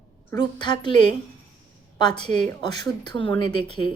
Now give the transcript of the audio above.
রূপ থাকলে পাছে অশুদ্ধ মনে দেখে।